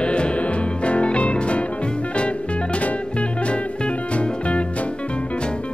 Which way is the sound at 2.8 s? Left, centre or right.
Left.